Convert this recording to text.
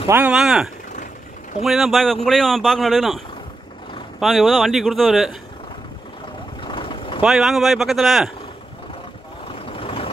வாங்க வாங்க, உங்களையும் தான் உங்களையும் பார்க்கணும், எடுக்கணும். வாங்க, இவர் தான் வண்டி கொடுத்தவர். பாய் வாங்க பாய், பக்கத்தில்.